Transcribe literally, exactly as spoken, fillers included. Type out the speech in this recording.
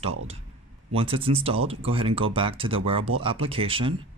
Installed. Once it's installed, go ahead and go back to the wearable application.